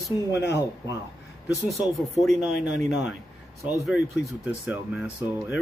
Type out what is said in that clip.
This one went out, wow. This one sold for $49.99. So I was very pleased with this sale, man. So